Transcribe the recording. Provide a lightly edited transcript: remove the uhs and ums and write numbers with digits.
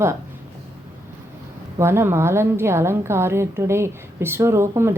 వనమాలంద్యలంకారుడై విశ్వరూపము.